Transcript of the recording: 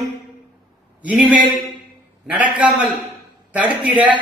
இனிமேல் நடக்காமல் தடுத்திட.